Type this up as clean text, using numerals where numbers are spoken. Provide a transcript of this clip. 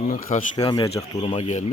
Karşılayamayacak duruma gelmiş.